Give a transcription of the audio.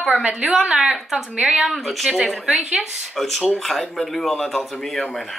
Met Luan naar tante Mirjam. Die knipt even de puntjes. Uit school ga ik met Luan naar tante Mirjam en